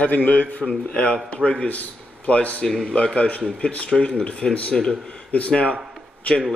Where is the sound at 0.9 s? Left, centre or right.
Left.